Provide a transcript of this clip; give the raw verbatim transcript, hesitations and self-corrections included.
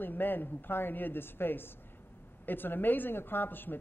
Men who pioneered this space. It's an amazing accomplishment.